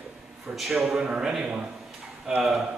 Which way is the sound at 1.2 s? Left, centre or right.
Centre.